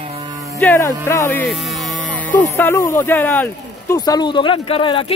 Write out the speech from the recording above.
Gerald Travis. Tu saludo, Gerald. Tu saludo, gran carrera aquí.